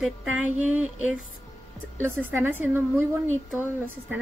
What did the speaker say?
Detalle es, los están haciendo muy bonitos, los están